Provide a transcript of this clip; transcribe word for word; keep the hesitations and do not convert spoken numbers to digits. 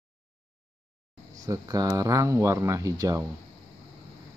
Sekarang warna hijau.